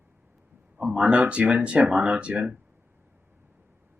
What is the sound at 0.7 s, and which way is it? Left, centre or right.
Speech, centre.